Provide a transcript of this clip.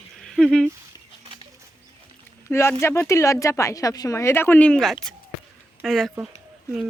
লজ্জাপতি লজ্জা পায় সবসময়। এই দেখো নিম গাছ, এই দেখো নিম।